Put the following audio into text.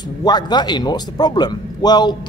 Whack that in, what's the problem? Well, the